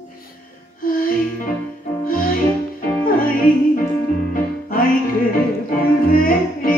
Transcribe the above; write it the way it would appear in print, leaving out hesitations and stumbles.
Ay, ay, ay, hay que volver.